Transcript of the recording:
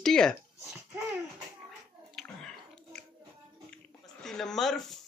ठीक है। मस्ती नंबर।